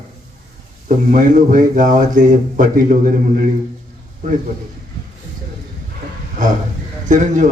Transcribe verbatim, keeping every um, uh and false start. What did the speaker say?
तर मैनूभाई गावातले पाटील वगैरे मंडळी, कोणी पाटील, हा चिरंजीव.